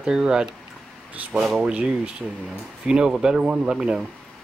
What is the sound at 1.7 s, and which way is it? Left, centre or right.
Speech, right.